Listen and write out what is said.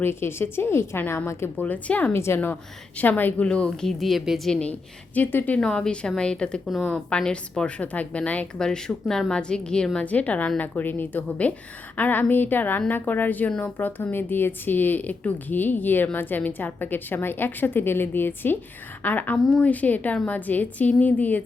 রেখে এসেছে। এইখানে আমাকে বলেছে আমি যেন সেমাইগুলো ঘি দিয়ে বেজে নেই। যেহেতু এটি নওয়াবি সেমাই, এটাতে কোনো পানির স্পর্শ থাকবে না, একবারে শুকনার মাঝে ঘিয়ের মাঝে এটা রান্না করে নিতে হবে। আর আমি এটা রান্না করার জন্য প্রথমে দিয়েছি একটু ঘি, ঘিয়ের মাঝে আমি 4 প্যাকেট সেমাই একসাথে ঢেলে দিয়েছি। আর আম্মু এসে এটার মাঝে চিনি দিয়ে।